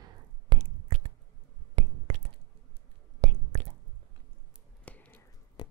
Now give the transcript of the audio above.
Tinkle, tinkle, tinkle.